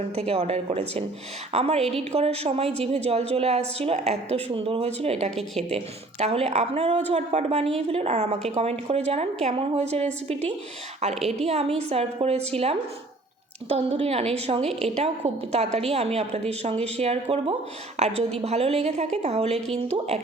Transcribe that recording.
থেকে অর্ডার করেছেন। আমার এডিট করার সময় জিভে জল চলে আসছিল, এত সুন্দর হয়েছিল এটাকে খেতে। তাহলে আপনারাও ঝটপট বানিয়ে ফেলুন আর আমাকে কমেন্ট করে জানান কেমন হয়েছে রেসিপিটি। আর এটি আমি সার্ভ করেছিলাম তন্দুরি নানের সঙ্গে। এটাও খুব তাড়াতাড়ি আমি আপনাদের সঙ্গে শেয়ার করব। আর যদি ভালো লেগে থাকে তাহলে কিন্তু।